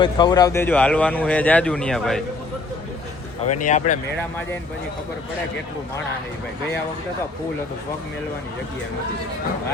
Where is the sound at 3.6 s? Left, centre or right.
Left.